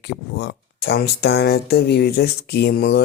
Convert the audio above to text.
പോവാം. സംസ്ഥാനത്ത് വിവിധ സ്കീമുകൾ.